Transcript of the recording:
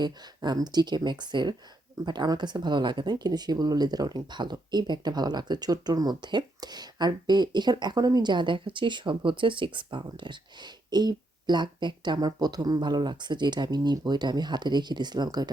টিকে ম্যাক্সের, বাট আমার কাছে ভালো লাগে না, কিন্তু সে বললো লেদার অনেক ভালো। এই ব্যাগটা ভালো লাগছে ছোট্টর মধ্যে। আর এখানে এখন আমি যা দেখাচ্ছি সব হচ্ছে 6 পাউন্ডের। এই ব্ল্যাক ব্যাগটা আমার প্রথম ভালো লাগছে যে এটা আমি নিব, এটা আমি হাতে রেখে দিয়েছিলাম কারণ এটা।